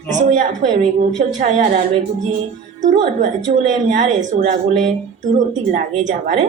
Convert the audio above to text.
အစိုးရအဖွဲ့တွေကိုဖြုတ်ချရတာလွယ်ကူပြီးသူတို့အတွက်အကျိုးလဲများတယ်ဆိုတာကိုလည်းသူတို့သိလာခဲ့ကြပါတယ်။